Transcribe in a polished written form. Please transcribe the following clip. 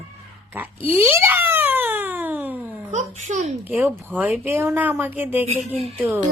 ইরা খুব সুন্দর। কেউ ভয় পেও না আমাকে দেখে কিন্তু।